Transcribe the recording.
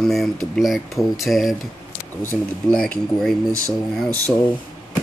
Man, with the black pull tab, goes into the black and gray midsole and outsole.